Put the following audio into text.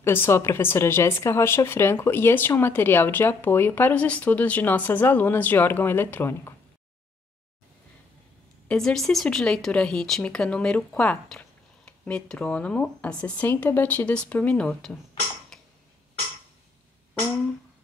Eu sou a professora Jéssica Rocha Franco e este é um material de apoio para os estudos de nossas alunas de órgão eletrônico. Exercício de leitura rítmica número 4. Metrônomo a 60 batidas por minuto. 1,